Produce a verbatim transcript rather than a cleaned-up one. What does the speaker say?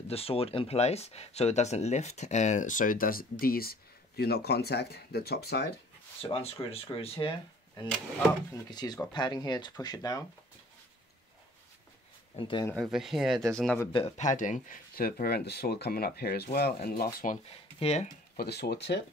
The sword in place so it doesn't lift, and so it does these do not contact the top side. So unscrew the screws here and lift it up, and you can see it's got padding here to push it down. And then over here there's another bit of padding to prevent the sword coming up here as well, and last one here for the sword tip.